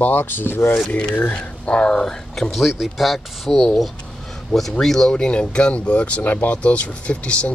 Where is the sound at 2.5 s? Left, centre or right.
Centre.